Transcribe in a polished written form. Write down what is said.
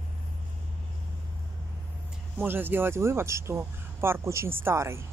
Можно сделать вывод, что парк очень старый.